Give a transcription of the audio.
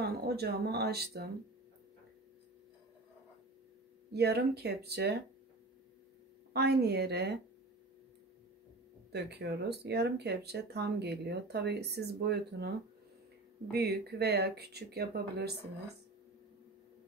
An ocağımı açtım. Yarım kepçe aynı yere döküyoruz. Yarım kepçe tam geliyor. Tabii siz boyutunu büyük veya küçük yapabilirsiniz.